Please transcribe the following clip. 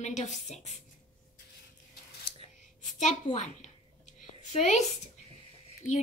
Of 6. Step 1. First, you